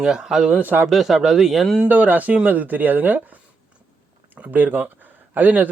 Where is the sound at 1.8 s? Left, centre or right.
Right.